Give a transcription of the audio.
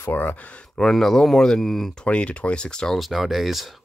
Run a little more than $20 to $26 nowadays.